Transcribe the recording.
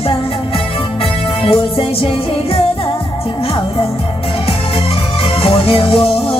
吧，我在这个的挺好的，过年我。